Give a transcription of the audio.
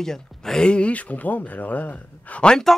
Oui, je comprends, mais alors là... En même temps,